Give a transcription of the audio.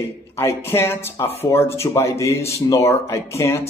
I can't afford to buy this, nor I can't.